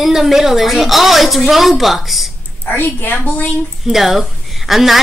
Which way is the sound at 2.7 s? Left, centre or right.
Left.